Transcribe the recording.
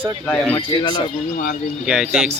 घ्यायचे.